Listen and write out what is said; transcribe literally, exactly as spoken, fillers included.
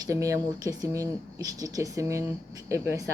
İşte memur kesimin, işçi kesimin, mesela.